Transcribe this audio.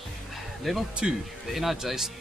Level 2, the NIJ.